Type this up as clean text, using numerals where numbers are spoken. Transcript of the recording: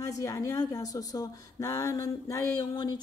아니하게 하소서. 나는 나의 영혼이.